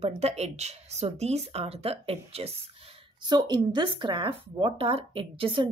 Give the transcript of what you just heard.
But the edge. So these are the edges. So in this graph, what are adjacent